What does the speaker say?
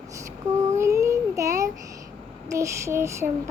സ്കൂളിന്റെ വിശേഷം.